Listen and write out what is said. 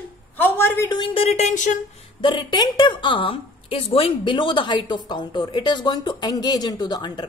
How are we doing the retention? The retentive arm is going below the height of contour. It is going to engage into the under.